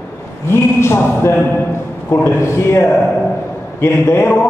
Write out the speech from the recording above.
Each of them could hear in their own.